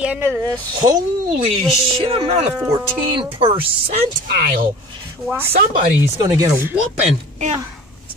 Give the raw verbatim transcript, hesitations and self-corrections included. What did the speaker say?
End of this. Holy shit, I'm not a fourteen percentile. What? Somebody's gonna get a whooping. Yeah.